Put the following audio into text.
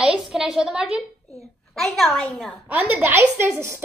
Dice, can I show them, Arjun? Yeah. I know. On the dice, there's a